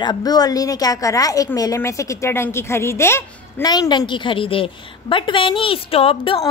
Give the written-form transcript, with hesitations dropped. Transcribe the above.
अब्बू अली ने क्या करा, एक मेले में से कितने डंकी खरीदे? 9 डंकी खरीदे। But when he stopped.